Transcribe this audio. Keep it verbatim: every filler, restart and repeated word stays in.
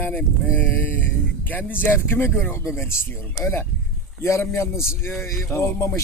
Yani e, kendi zevkime göre o biber istiyorum. Öyle yarım yalnız e, Tamam. olmamış.